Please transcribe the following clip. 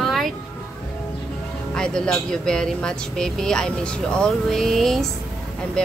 I do love you very much, baby. I miss you always. I'm very